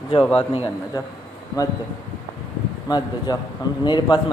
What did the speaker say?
जाओ, बात नहीं करना, जाओ, मत दो, मत दो, जाओ, हम मेरे पास।